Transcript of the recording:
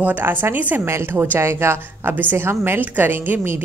बहुत आसानी से मेल्ट हो जाएगा। अब इसे हम मेल्ट करेंगे मीडियम।